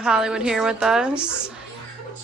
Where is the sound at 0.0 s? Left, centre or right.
Centre.